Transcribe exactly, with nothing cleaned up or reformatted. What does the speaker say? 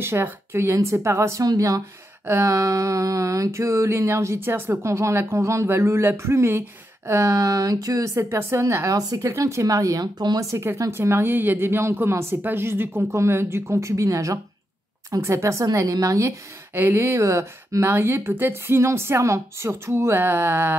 Cher, qu'il y a une séparation de biens, euh, que l'énergie tierce, le conjoint, la conjointe va le la plumer, euh, que cette personne, alors c'est quelqu'un qui est marié, hein. Pour moi c'est quelqu'un qui est marié, il y a des biens en commun, c'est pas juste du, con, du concubinage, hein. Donc cette personne, elle est mariée, elle est euh, mariée peut-être financièrement, surtout à